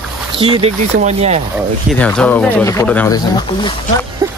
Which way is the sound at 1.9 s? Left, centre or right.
Centre.